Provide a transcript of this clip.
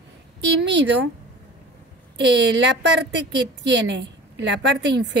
Y mido la parte que tiene la parte inferior.